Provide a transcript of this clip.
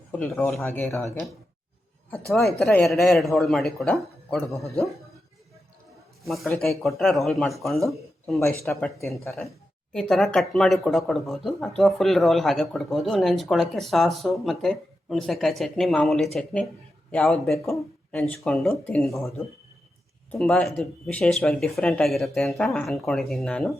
Full roll ಹಾಗೆ ಇರೋ ಹಾಗೆ. ಅಥವಾ ಈ ಥರ ಎರಡೇ ಎರಡು ಹೋಳು ಮಾಡಿ ಕೂಡ ಕೊಡಬಹುದು. ಮಕ್ಕಳ ಕೈ ಕೊಟ್ಟರೆ ರೋಲ್ ಮಾಡಿಕೊಂಡು ತುಂಬ ಇಷ್ಟಪಟ್ಟು ತಿಂತಾರೆ. ಈ ಥರ ಕಟ್ ಮಾಡಿ ಕೂಡ ಕೊಡ್ಬೋದು ಅಥವಾ ಫುಲ್ ರೋಲ್ ಹಾಗೆ ಕೊಡ್ಬೋದು. ನೆಂಚ್ಕೊಳ್ಳೋಕ್ಕೆ ಸಾಸು ಮತ್ತು ಹುಣಸೆಕಾಯಿ ಚಟ್ನಿ, ಮಾಮೂಲಿ ಚಟ್ನಿ ಯಾವ್ದು ಬೇಕೋ ನೆಂಚ್ಕೊಂಡು ತಿನ್ಬಹುದು. ತುಂಬ ಇದು ವಿಶೇಷವಾಗಿ ಡಿಫ್ರೆಂಟ್ ಆಗಿರುತ್ತೆ ಅಂತ ಅಂದ್ಕೊಂಡಿದ್ದೀನಿ ನಾನು.